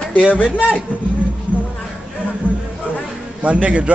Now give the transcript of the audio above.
Every night. My nigga.